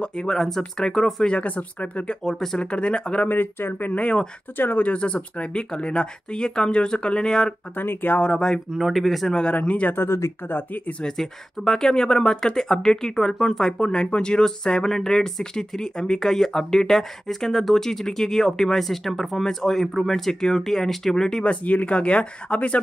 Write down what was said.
एक बार अनसब्सक्राइब करो, फिर जाकर सब्सक्राइब करके ऑल पे सेलेक्ट कर देना। अगर आप मेरे चैनल पे नए हो तो चैनल को जरूर से सब्सक्राइब भी कर लेना। तो ये काम जरूर से कर लेना यार, पता नहीं क्या हो रहा भाई, नोटिफिकेशन वगैरह नहीं जाता तो दिक्कत आती है इस वजह से। तो बाकी हम यहाँ पर हम बात करते हैं अपडेट की। 12.5.9.0 763 MB का ये अपडेट है। इसके अंदर दो चीज़ लिखी गई है, optimise system performance और improvement security and stability, बस ये लिखा गया है। अब इस